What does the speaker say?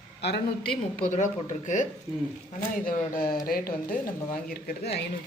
630 ரூபா போட்டிருக்கு. ஆனால் இதோட ரேட் வந்து நம்ம வாங்கியிருக்கிறது 500.